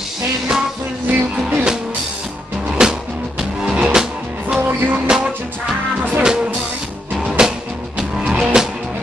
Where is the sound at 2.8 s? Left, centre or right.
Centre.